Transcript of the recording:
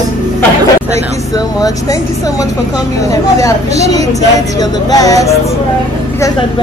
Thank you so much. Thank you so much for coming. I really appreciate it. You're the best. You guys are the best.